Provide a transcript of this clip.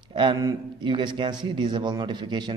And you guys can see disable notification.